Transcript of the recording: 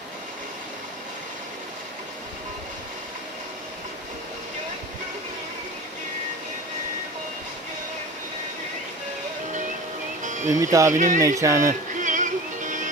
Ümit abinin mekanı.